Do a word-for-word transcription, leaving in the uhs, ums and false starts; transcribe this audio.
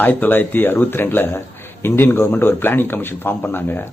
ஆயிரத்தி தொள்ளாயிரத்தி அறுபத்தி ரெண்டில் இந்தியன் கவர்மெண்ட் ஒரு planning commission form பண்ணாங்க.